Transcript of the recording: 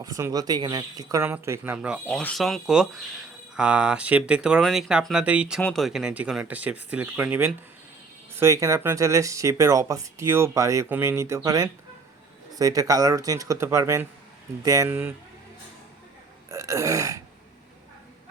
অপশনগুলোতে এখানে ক্লিক করার মাত্র এখানে আমরা অসংখ্য শেপ দেখতে পারবেন। এখানে আপনাদের ইচ্ছা মতো এখানে যে কোনো একটা শেপ সিলেক্ট করে নেবেন। সো এখানে আপনারা চাইলে শেপের অপাসিটিও বাড়িয়ে কমিয়ে নিতে পারেন। সো এটা কালারও চেঞ্জ করতে পারবেন। দেন।